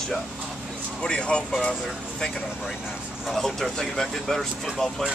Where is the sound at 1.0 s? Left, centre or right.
Centre.